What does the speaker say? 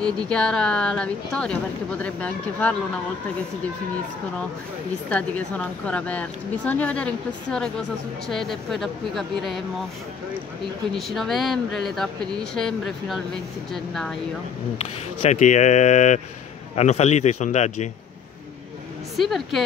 Dichiara la vittoria, perché potrebbe anche farlo una volta che si definiscono gli stati che sono ancora aperti. Bisogna vedere in queste ore cosa succede e poi da qui capiremo il 15 novembre, le tappe di dicembre fino al 20 gennaio. Senti, hanno fallito i sondaggi? Sì, perché